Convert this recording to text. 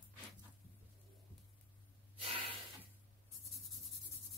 (no speech)